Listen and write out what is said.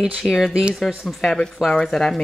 Here, these are some fabric flowers that I made.